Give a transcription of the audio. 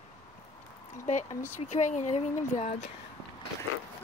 But I'm just recording another random vlog.